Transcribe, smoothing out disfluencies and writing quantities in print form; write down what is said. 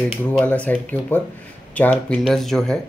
ग्रू वाला साइड के ऊपर 4 पिलर्स जो है।